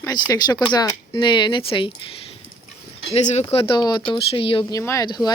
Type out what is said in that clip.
Бачите, якщо коза не звикла до того, що її обнімають, гладять.